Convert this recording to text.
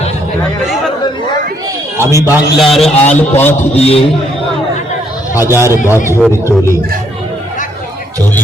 আমি বাংলার আল পথ দিয়ে হাজার বছর চলি চলি।